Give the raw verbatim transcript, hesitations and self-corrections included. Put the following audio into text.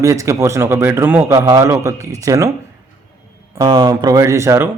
BHK portion, ఒక bedroom, ఒక hall, ఒక కిచెన్ ప్రొవైడ్ చేశారు.